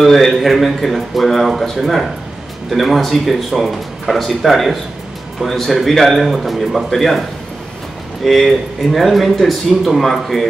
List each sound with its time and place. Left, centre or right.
0.0 s a man's voice: centre